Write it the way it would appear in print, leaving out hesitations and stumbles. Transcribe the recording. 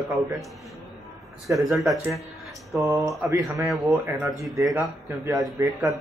Workout है, इसके result अच्छे हैं। तो अभी हमें वो एनर्जी देगा क्योंकि आज बैक का।